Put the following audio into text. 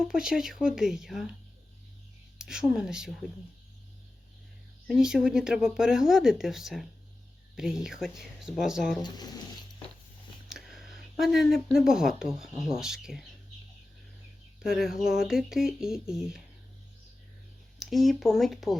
Почать ходить, га? Що в мене сьогодні? Мені сьогодні треба перегладити все. Приїхати з базару. У мене небагато глажки. Перегладити і помить поли.